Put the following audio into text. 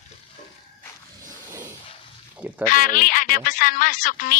Kita Harley ada pesan masuk nih.